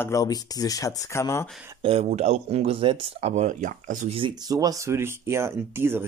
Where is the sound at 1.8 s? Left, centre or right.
Right.